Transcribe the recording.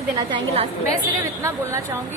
देना चाहेंगे लास्ट? मैं सिर्फ इतना बोलना चाहूँगी।